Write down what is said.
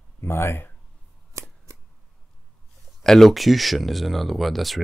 My elocution is another word that's really